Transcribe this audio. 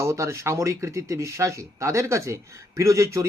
ও তার সামরিক কৃতিত্বে বিশ্বাসী। তাদের কাছে ফিরোজের চরিত্র।